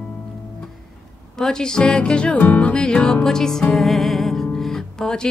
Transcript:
Pode ser que hoje uma melhor, pode ser. Pode.